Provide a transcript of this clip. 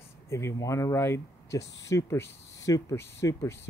If you want to ride just super, super, super, super.